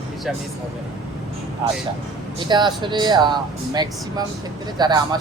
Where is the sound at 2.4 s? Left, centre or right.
Centre.